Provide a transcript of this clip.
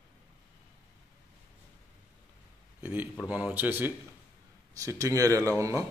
ఇది ఇప్పుడు మనం వచ్చేసి సిట్టింగ్ ఏరియాలో ఉన్నాం.